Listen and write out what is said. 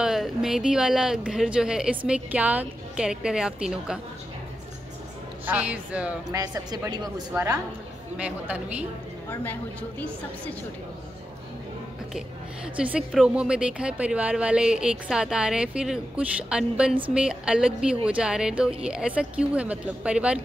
मेहंदी वाला घर जो है, इसमें क्या कैरेक्टर है आप तीनों का? मैं सबसे बड़ी बहू स्वरा, मैं हूँ तन्वी और मैं हूँ ज्योति, सबसे छोटी बहू। ओके, तो जैसे प्रोमो में देखा है परिवार वाले एक साथ आ रहे हैं, फिर कुछ अनबन्स में अलग भी हो जा रहे हैं, तो ये ऐसा क्यों है? मतलब परिवार।